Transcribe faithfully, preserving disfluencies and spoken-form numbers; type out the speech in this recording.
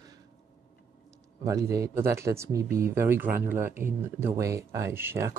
Validate. So that lets me be very granular in the way I share.